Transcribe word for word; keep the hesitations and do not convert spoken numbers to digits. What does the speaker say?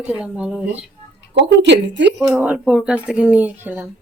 খেলাম, ভালো হয়েছে। কখন খেলি তুই? ওই অল্প ওর কাছ থেকে নিয়ে খেলাম।